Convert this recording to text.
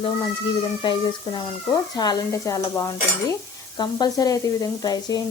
మంచిగా ఈ విధంగా ఫ్రై చేసుకున్నాం అనుకో, చాలా అంటే చాలా బాగుంటుంది. కంపల్సరీ అయితే ఈ విధంగా ట్రై చేయండి.